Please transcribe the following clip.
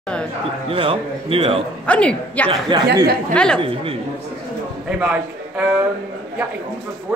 Jawel, nu wel. Oh, nu? Ja. Ja, nu. Hallo. Nu. Hey Mike, ja, ik moet wat voor.